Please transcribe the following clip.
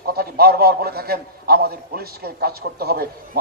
কথাটি বারবার বলে থাকেন, আমাদের পুলিশকে কাজ করতে হবে।